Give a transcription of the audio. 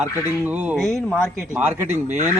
Marketing. Main marketing. Marketing main.